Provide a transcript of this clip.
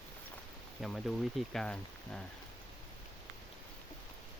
เดี๋ยวมาดูวิธีการ